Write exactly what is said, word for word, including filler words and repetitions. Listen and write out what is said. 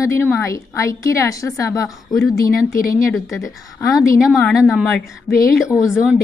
തിനുമായി ഐക്യരാഷ്ട്രസഭ ഒരു ദിനം തിരഞ്ഞെടുത്തത്. ആ ദിനമാണ് നമ്മൾ വേൾഡ് ഓസോൺ.